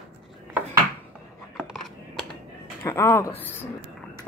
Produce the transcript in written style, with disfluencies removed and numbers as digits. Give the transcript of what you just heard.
All.